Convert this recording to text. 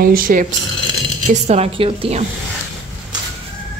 Shapes इस तरह की होती हैं।